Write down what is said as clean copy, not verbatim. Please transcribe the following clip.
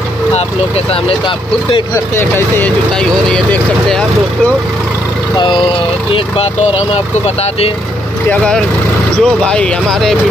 आप लोग के सामने, तो आप खुद देख सकते हैं कैसे ये जुताई हो रही है, देख सकते हैं आप दोस्तों। और एक बात और हम आपको बता दें कि अगर जो भाई हमारे।